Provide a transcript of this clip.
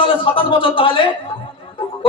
তাহলে 27 বছর তাহলে।